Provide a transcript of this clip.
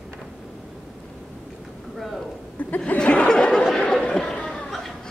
Grow.